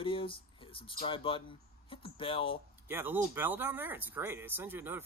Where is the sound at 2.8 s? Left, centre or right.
Centre.